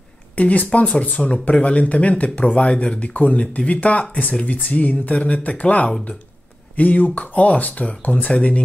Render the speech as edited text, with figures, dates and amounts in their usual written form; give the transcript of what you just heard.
E gli sponsor sono prevalentemente provider di connettività e servizi internet e cloud. EUK Host, con sede in